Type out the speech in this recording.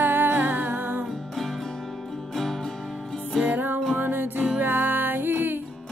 Said I wanna do right.